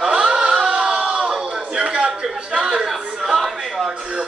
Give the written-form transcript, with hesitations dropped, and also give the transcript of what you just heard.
Oh! You got computers.